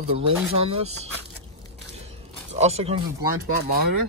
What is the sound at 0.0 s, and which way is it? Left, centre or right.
Speech, right.